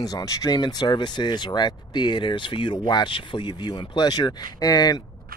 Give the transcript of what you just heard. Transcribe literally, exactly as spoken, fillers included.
On streaming services or at theaters for you to watch for your viewing pleasure. And